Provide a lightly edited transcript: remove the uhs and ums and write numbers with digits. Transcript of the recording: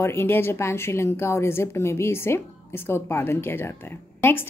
और India, Japan, Sri Lanka और Egypt में भी इसका उत्पादन किया जाता है। नेक्स्ट।